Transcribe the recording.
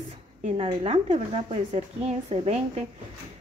En adelante, ¿verdad? Puede ser 15, 20.